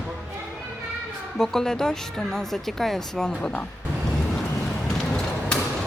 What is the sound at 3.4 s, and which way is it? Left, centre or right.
Speech, centre.